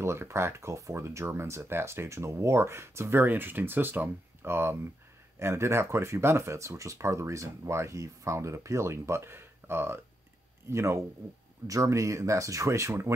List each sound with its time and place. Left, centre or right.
0.0 s speech: right
3.3 s speech: right
11.6 s speech: right